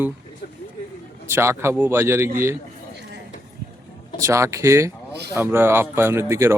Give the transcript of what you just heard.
চা খাবো বাজারে গিয়ে, চা খেয়ে আমরা আপ্যায়নের দিকে।